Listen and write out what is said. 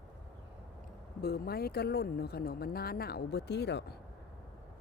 เบอร์ไม้ก็ล่นเนาะค่ะเนาะมันหน้าหนาวบ่ตีดอก